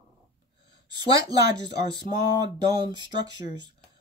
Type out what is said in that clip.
Sweat lodges are small dome structures.